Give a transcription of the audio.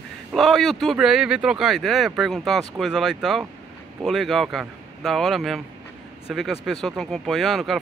Falou, ó, o youtuber aí, vem trocar ideia, perguntar umas coisas lá e tal. Pô, legal, cara. Da hora mesmo. Você vê que as pessoas estão acompanhando, o cara.